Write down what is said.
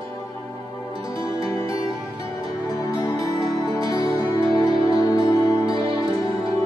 (no speech)